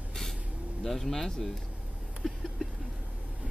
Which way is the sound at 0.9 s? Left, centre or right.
Centre.